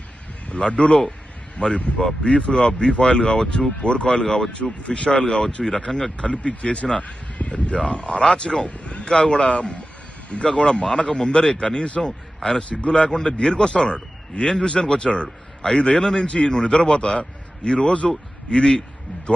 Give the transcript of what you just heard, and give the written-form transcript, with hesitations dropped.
లడ్డూలో మరి beef oil కావచ్చు, పోర్క్ ఆయిల్ కావచ్చు, ఫిష్ ఆయిల్ కావచ్చు, ఈ రకంగా కలిపి చేసిన అరాచకం ఇంకా కూడా మానక ముందరే కనీసం ఆయన సిగ్గు లేకుండా దేనికి వస్తా ఉన్నాడు, ఏం చూసేదానికి వచ్చాడు? 5 ఏళ్ల నుంచి నువ్వు నిద్రపోతా ఈరోజు ఇది.